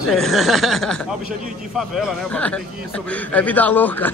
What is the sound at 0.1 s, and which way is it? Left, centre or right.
Speech, centre.